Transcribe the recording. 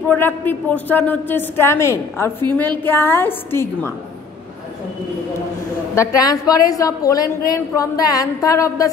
Reproductive portion হচ্ছে stamen और female क्या है? Stigma. The transference of pollen grain from the anther of the